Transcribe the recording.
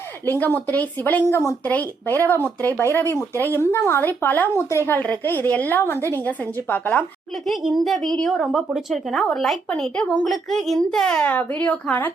லிங்க முத்திரை, சிவலிங்க முத்திரை, பைரவ முத்திரை, பைரவி முத்திரை, இந்த மாதிரி பல முத்திரைகள் இருக்கு. இது எல்லாம் வந்து நீங்க செஞ்சு பார்க்கலாம். உங்களுக்கு இந்த வீடியோ ரொம்ப பிடிச்சிருக்குன்னா ஒரு லைக் பண்ணிட்டு உங்களுக்கு இந்த வீடியோக்கான